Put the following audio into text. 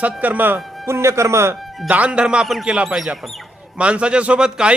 सत्कर्म, पुण्यकर्म, दान धर्म आपण केला पाहिजे. आपण माणसाच्या सोबत काही.